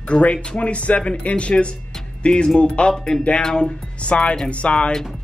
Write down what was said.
Great, 27 inches. These move up and down, side and side.